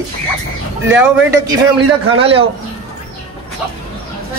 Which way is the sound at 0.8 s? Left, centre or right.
Centre.